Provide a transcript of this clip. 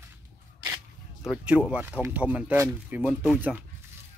ក្រូចជ្រក់បាទធំធំមែនតើពីមុនទូចសោះ។